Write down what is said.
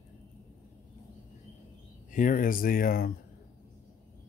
Here is the